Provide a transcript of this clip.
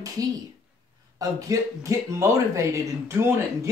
Key of getting motivated and doing it and